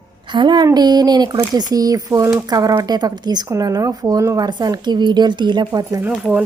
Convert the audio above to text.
Hello అండి, నేను ఇక్కడ వచ్చేసి ఫోన్ కవర్ ఒకటి అయితే ఒకటి తీసుకున్నాను. ఫోన్ వర్షానికి వీడియోలు తీయలేకపోతున్నాను. ఫోన్.